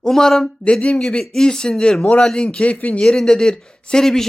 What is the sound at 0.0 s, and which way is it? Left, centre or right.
Speech, centre.